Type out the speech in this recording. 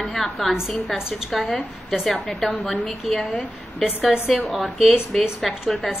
है आपका unseen passage का है, जैसे आपने टर्म 1 में किया है। डिस्कर्सिव और case based factual passage.